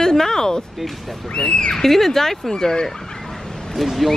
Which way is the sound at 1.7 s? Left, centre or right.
Centre.